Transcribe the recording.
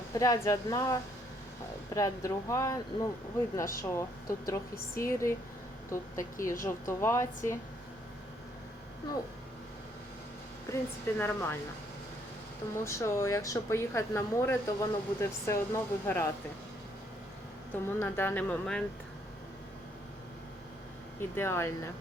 Прядь одна, прядь друга. Ну, видно, що тут трохи сірі, тут такі жовтуваті. Ну, в принципі, нормально. Тому що якщо поїхати на море, то воно буде все одно вигорати. Тому на даний момент ідеальне.